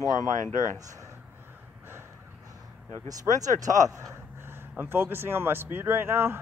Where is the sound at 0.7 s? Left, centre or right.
Right.